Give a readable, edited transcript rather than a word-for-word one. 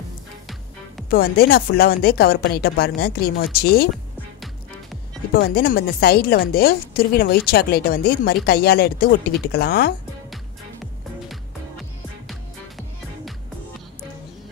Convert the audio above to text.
இப்போ வந்து நான் ஃபுல்லாக வந்து கவர் பண்ணிட்டேன் பாருங்கள் க்ரீமை வச்சு. இப்போ வந்து நம்ம இந்த சைடில் வந்து துருவின ஒயிட் சாக்லேட்டை வந்து இது மாதிரி கையால் எடுத்து ஒட்டி விட்டுக்கலாம்.